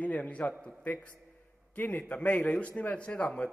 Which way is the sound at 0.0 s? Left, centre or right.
Left.